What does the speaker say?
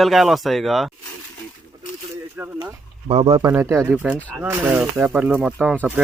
కాయలు వస్తాయి ఇక. బాబాయ్ పని అయితే అది ఫ్రెండ్స్. పేపర్లు మొత్తం సపరేట్.